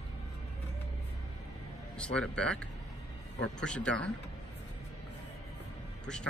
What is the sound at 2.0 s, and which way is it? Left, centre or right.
Speech, centre.